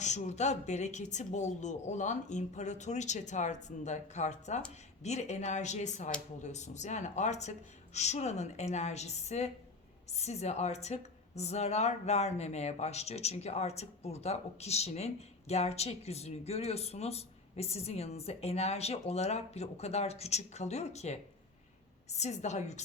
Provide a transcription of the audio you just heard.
Şurada bereketi bolluğu olan İmparatoriçe tarzında kartta bir enerjiye sahip oluyorsunuz. Yani artık şuranın enerjisi size artık zarar vermemeye başlıyor. Çünkü artık burada o kişinin gerçek yüzünü görüyorsunuz ve sizin yanınızda enerji olarak bile o kadar küçük kalıyor ki siz daha yüksek.